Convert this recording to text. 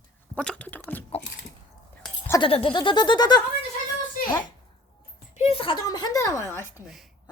꺼쩍꺼쩍꺼쩍. 화다다다다다다다다. 잠깐만요, 최정우 씨. 네? 피닉스 가져가면 한 대 남아요, 아이스크림.